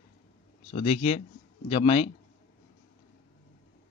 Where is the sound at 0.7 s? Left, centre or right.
Centre.